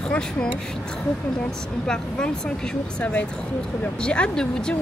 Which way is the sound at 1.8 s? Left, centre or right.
Centre.